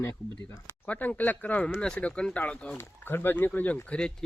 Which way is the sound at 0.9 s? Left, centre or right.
Left.